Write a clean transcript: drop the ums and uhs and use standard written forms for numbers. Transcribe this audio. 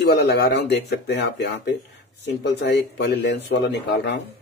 वाला लगा रहा हूँ, देख सकते हैं आप यहाँ पे सिंपल सा एक पहले लेंस वाला निकाल रहा हूँ।